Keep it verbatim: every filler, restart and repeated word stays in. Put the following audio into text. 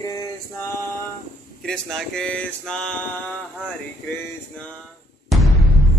Krishna Krishna Krishna Hare Krishna.